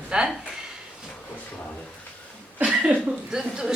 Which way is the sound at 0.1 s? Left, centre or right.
Right.